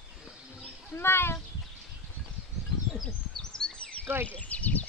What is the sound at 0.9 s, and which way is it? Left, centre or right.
Speech, left.